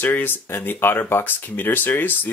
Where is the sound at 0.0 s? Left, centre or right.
Left.